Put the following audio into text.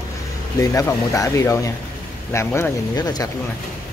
Link ở phần mô tả video nha. Làm rất là nhìn rất là sạch luôn nè.